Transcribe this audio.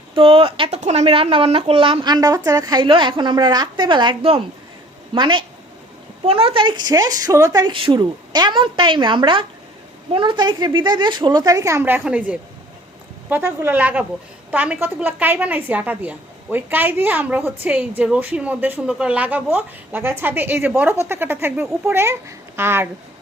তো এতক্ষণ আমি রান্না বান্না করলাম, আন্ডা বাচ্চারা খাইলো। এখন আমরা রাত্রেবেলা একদম মানে 15 তারিখ শেষ, 16 তারিখ শুরু, এমন টাইমে আমরা 15 তারিখে বিদায় দিয়ে 16 তারিখে আমরা এখন এই যে পতাকাগুলো লাগাবো। তো আমি কতগুলো কাই বানাইছি আটা দিয়া, ওই কাই দিয়ে আমরা হচ্ছে এই যে রশির মধ্যে সুন্দর করে লাগাবো। লাগায় ছাদে এই যে বড় পতাকাটা থাকবে উপরে, আর